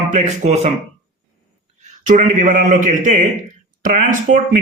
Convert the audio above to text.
Complex కోసం. చూడండి, వివరాల్లోకి వెళ్తే ట్రాన్స్పోర్ట్.